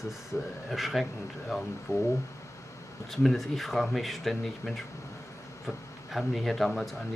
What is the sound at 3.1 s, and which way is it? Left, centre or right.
Speech, centre.